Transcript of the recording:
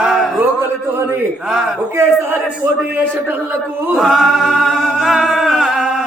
రోకలితోని ఒకేసారి పోటీ చేసేటళ్లకు.